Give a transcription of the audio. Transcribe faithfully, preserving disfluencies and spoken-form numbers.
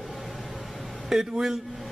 It will.